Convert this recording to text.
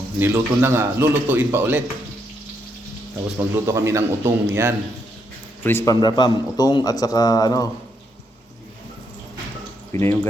Niluto na nga, lulutuin pa ulit. Tapos magluto kami ng utong, yan. Freeze pam rapam, utong at saka ano, pinayong.